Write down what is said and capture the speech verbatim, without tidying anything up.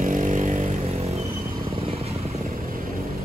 (no speech)